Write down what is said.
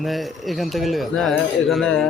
এখান থেকে না, এখানে।